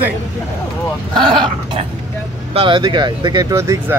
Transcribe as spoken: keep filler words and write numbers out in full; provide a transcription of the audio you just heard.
দাঁড়া, এদিকে আয়, দেখে একটু এদিক যা।